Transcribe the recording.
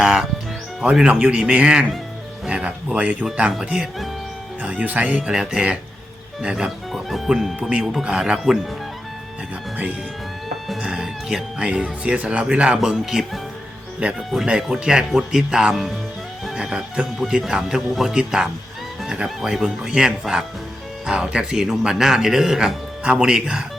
ขอให้พี่น้องอยู่ดีมีแฮงนะครับ บ่ว่าจะอยู่ต่างประเทศ อยู่ไสก็แล้วแต่นะครับ ขอบพระคุณผู้มีอุปการะคุณนะครับ ให้เกียรติ ให้เสียสละเวลาเบิ่งคลิป แล้วก็กดไลค์กดแชร์กดติดตามนะครับ ทั้งผู้ติดตามทั้งผู้บ่ติดตามนะครับ คอยเบิ่งคอยแยงฝากอ่าวแท็กซี่หนุ่มบ้านนานี่เด้อครับ เอามื้อนี้ก็